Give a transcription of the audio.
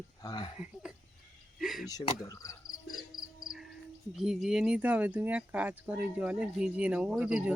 হ্যাঁ, এইসবই দরকার। ভিজিয়ে নিতে হবে। তুমি এক কাজ করো, জলে ভিজিয়ে নাও, ওই যে।